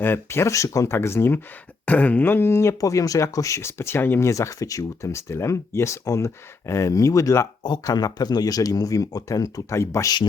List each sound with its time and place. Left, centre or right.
0.0 s speech: left
1.8 s speech: centre
2.8 s speech: left
7.6 s speech: left